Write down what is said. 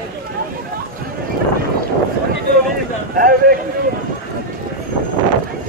Avec nous.